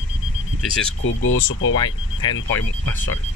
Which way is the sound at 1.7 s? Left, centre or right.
Centre.